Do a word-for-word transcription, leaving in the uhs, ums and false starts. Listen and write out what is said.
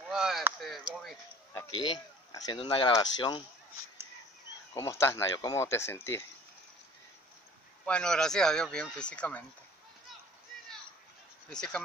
Este, Bobby. Aquí, haciendo una grabación. ¿Cómo estás, Nayo? ¿Cómo te sentís? Bueno, gracias a Dios, bien físicamente. Físicamente.